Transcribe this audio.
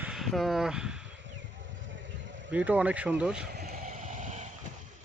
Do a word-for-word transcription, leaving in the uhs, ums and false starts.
ভিউটা অনেক সুন্দর।